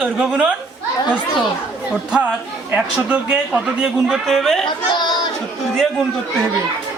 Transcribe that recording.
দৈর্ঘ্য গুণন প্রস্থ, অর্থাৎ 100কে কত দিয়ে গুণ করতে হবে? 70 দিয়ে গুণ করতে হবে।